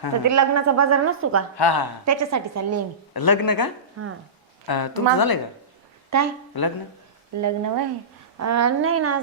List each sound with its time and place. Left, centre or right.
0.3 s a woman's voice: right
1.5 s a woman's voice: left
2.0 s a woman's voice: right
3.1 s speech: left
4.0 s a woman's voice: right
4.6 s a woman's voice: left
6.1 s speech: right
6.5 s a woman's voice: left
7.4 s a woman's voice: right